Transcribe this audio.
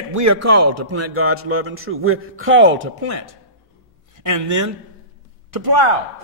We are called to plant God's love and truth. We're called to plant and then to plow.